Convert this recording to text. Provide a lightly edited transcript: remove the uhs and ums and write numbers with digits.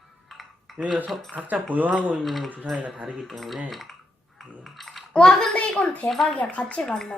여기가 각자 보유하고 있는 주사위가 다르기 때문에. 와, 근데 이건 대박이야. 같이 만나.